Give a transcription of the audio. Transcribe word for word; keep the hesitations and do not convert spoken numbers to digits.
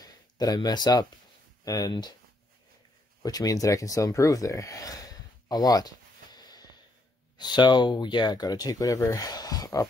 that I mess up, and which means that I can still improve there a lot. So yeah, gotta take whatever